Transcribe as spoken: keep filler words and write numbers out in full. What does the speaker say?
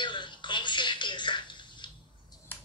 Com certeza.